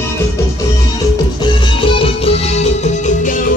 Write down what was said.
(no speech)